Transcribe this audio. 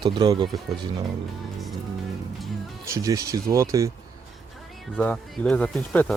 To drogo wychodzi, no 30 zł za ile? Za 5 petard.